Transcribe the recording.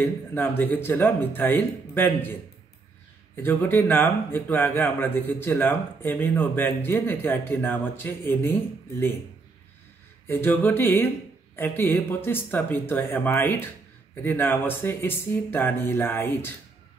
নাম দেখেছিলাম methyl benzene. এই যৌগটির নাম একটু আগে আমরা দেখেছিলাম এমিনো বেনজিন, এটি একটি নাম হচ্ছে এনিলিন। এই যৌগটি একটি প্রতিস্থাপিত অ্যামাইড, এটির নাম হচ্ছে এসিটানিলাইড।